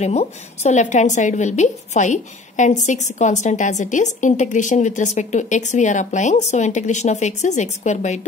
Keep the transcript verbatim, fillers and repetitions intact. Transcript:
Remove. So left hand side will be five and six constant as it is. Integration with respect to x we are applying. So integration of x is x square by two.